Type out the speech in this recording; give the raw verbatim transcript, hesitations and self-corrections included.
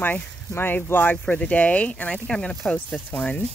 My, my vlog for the day, and I think I'm gonna post this one.